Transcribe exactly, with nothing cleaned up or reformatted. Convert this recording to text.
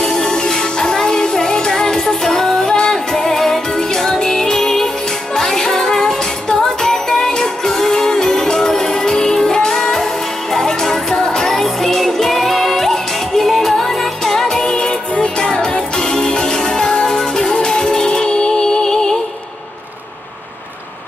甘いフレーバーに誘われるように My heart 溶けてゆく。 Like I'm so ice cream, yeah. 夢の中でいつかはきっと You and me。